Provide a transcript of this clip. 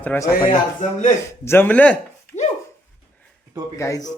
सापडलं. जमले. जमलं गाईज.